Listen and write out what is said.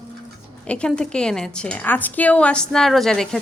এখান থেকে এনেছে। আজকেও আসনা রোজা রেখেছে।